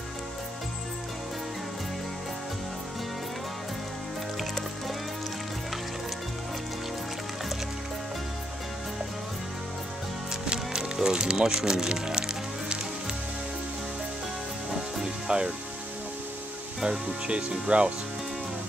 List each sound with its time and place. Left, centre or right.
4.4 s music: centre
10.3 s music: centre
15.2 s speech: right
17.3 s speech: right